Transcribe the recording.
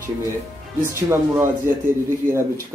Kimi biz kimə müraciət edirik, elə bil ki,